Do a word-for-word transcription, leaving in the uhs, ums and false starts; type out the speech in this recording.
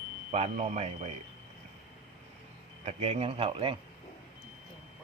ฝานหน่อไม้ไว้ ตะแกงหยังเฒ่าแรง แกง